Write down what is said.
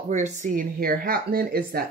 We're seeing here happening is that